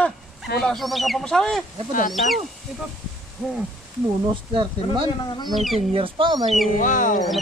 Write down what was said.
Wala sa pamasahe. Ay, padali ito. Ito. Munos 13 man. 19 years pa, may ano.